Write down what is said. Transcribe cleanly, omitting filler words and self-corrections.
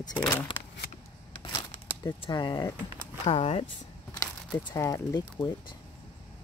Tell. The Tide Pods, the Tide Liquid.